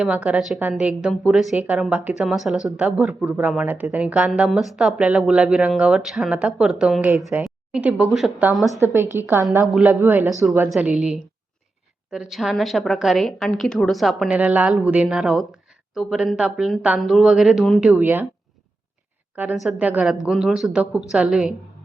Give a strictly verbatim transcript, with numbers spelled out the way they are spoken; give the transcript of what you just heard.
आकाराचे कांदे एकदम पुरेसे, कारण बाकीचा मसालासुद्धा भरपूर प्रमाणात आहे. आणि कांदा मस्त आपल्याला गुलाबी रंगावर छान आता परतवून घ्यायचा आहे. इथे बघू शकता मस्तपैकी कांदा गुलाबी व्हायला सुरुवात झालेली आहे. तर छान अशा प्रकारे आणखी थोडंसं आपण याला लाल होऊ देणार आहोत. तोपर्यंत आपण तांदूळ वगैरे धुवून ठेवूया, कारण सध्या घरात गोंधळसुद्धा खूप चालू आहे.